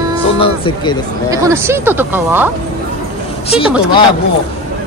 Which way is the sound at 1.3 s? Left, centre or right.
Centre.